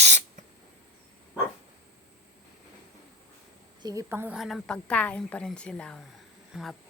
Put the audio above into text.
Sige, panguha ng pagkain pa rin sila. Oh. Mga